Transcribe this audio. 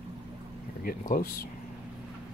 We're getting close.